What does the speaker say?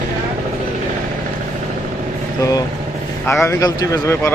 তো আগামীকাল ট্রিপে যাবে।